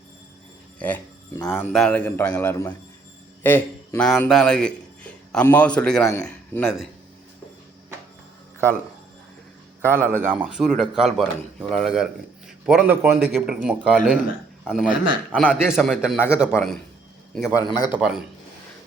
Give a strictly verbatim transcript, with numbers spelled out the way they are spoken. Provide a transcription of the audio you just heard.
ஏ நான் தான் அழகுன்றாங்க எல்லாருமே. ஏ நான் தான் அழகு அம்மாவும் சொல்லிக்கிறாங்க. என்னது கால், கால் அழகு. ஆமாம், சூரியோட கால் பாருங்கள் எவ்வளோ அழகாக இருக்குது. பிறந்த குழந்தைக்கு எப்படி இருக்குமோ கால், அந்த மாதிரி. ஆனால் அதே சமயத்தில் நகத்தை பாருங்கள், இங்கே பாருங்கள், நகத்தை பாருங்கள்.